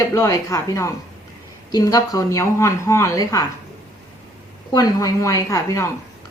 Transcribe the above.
ยบร้อยค่ะพี่น้อง กินกับข้าวเหนียวห่อนๆเลยค่ะ ควนห่วยๆค่ะพี่น้อง